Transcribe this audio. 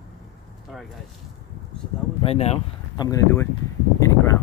All right, guys. So that was right now. I'm gonna do it in the ground.